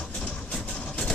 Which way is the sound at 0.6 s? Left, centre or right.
Left.